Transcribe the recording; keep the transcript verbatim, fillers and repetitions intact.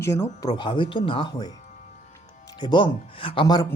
যেন প্রভাবিত না হয় এবং আমার।